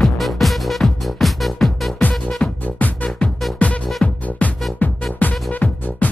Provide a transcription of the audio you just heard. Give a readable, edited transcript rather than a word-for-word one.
(no speech)